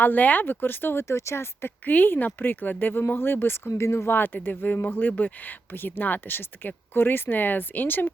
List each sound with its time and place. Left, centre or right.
0.0 s speech: left
1.0 s speech: left
1.8 s speech: left